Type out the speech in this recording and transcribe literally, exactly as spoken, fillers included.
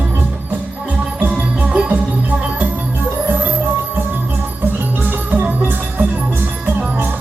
(no speech)